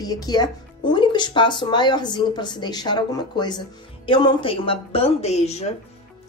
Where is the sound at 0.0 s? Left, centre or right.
Centre.